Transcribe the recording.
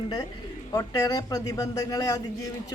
ഒട്ടേറെ പ്രതിബന്ധങ്ങളെ അതിജീവിച്ചു.